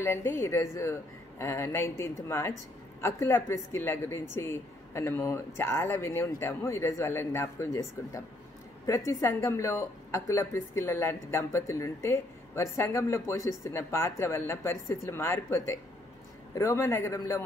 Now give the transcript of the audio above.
అండి, ఈరోజు 19th March Akula Priscilla గురించి మనము చాలా విని ఉంటాము. ఈరోజు వాళ్ళని జ్ఞాపకం చేసుకుంటాం. ప్రతి సంఘంలో అకుల ప్రిస్కిల్ల లాంటి దంపతులు ఉంటే వారి సంఘంలో పోషిస్తున్న పాత్ర వలన పరిస్థితులు మారిపోతాయి. రోమా నగరంలో